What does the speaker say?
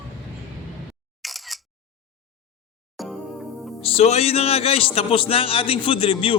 So ayun na nga guys, tapos na ang ating food review.